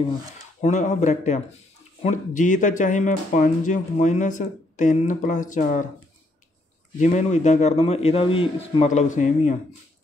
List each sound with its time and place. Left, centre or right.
0.6 s a man's voice: left
7.0 s a man's voice: left